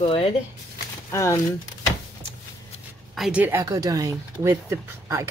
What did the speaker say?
Good. I did eco dyeing with the, I